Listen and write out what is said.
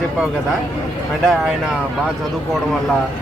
చెప్పావు కదా, అంటే ఆయన బాగా చదువుకోవడం వల్ల.